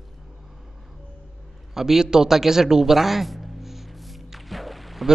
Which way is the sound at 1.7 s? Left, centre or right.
Centre.